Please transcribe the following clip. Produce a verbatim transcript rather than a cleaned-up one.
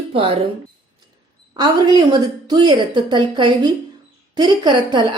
பாரும். அவர்களை உமது தூய இரத்தத்தால் கழுவி திருக்கரத்தால்.